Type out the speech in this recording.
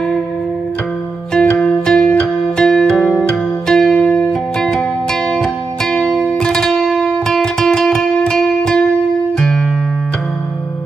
(no speech)